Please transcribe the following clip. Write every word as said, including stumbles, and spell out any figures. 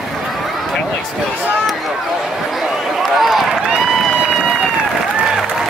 Kelly skills.